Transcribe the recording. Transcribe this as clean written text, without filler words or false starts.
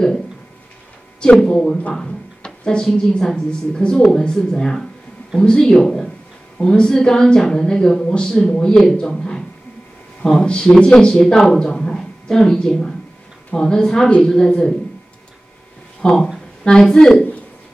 个见佛闻法的，在亲近善知识。可是我们是怎样？我们是有的，我们是刚刚讲的那个魔事魔业的状态，好，邪见邪道的状态，这样理解吗？好，那个差别就在这里。好，乃至。